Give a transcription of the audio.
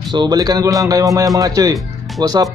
So balikan ko lang kayo mamaya mga choy. What's up?